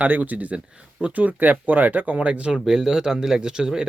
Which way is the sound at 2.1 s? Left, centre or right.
Right.